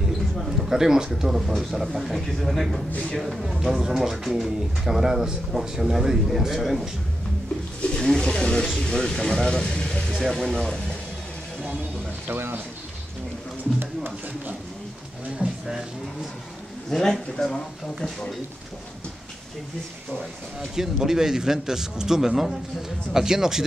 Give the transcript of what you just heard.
Tocaremos que todo por Tarapacá. Todos somos aquí camaradas profesionales y demostraremos. Lo único que les ruego, camaradas, que sea buena hora. Sea buena hora. Buenas tardes. ¿Qué tal, hermano? ¿Cómo estás? Aquí en Bolivia hay diferentes costumbres, ¿no? Aquí en Occidente.